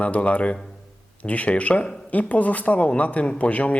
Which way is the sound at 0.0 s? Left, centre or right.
Left.